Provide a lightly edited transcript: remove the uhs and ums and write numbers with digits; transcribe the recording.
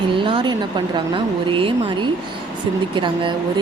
எல்லாரும் என்ன பண்ணுறாங்கன்னா ஒரே மாதிரி சிந்திக்கிறாங்க, ஒரே.